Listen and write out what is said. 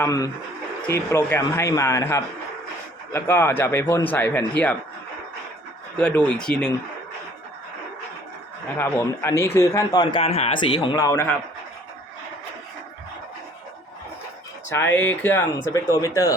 ำที่โปรแกรมให้มานะครับ แล้วก็จะไปพ่นใส่แผ่นเทียบ เพื่อดูอีกทีหนึ่ง นะครับผม อันนี้คือขั้นตอนการหาสีของเรานะครับ ใช้เครื่องสเปกโทรมิเตอร์